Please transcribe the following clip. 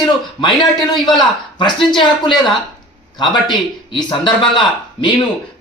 మైనార్టీలు ఇవాళ ప్రశ్నించే హక్కు లేదా? కాబట్టి ఈ సందర్భంగా మేము